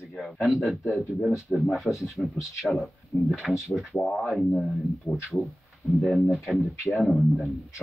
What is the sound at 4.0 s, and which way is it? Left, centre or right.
Speech, centre.